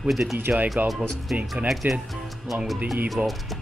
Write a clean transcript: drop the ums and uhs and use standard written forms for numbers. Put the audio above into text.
With the DJI goggles being connected along with the Evo.